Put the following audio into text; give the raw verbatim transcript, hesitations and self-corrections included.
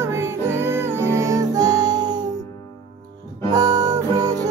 To his name. Oh, precious.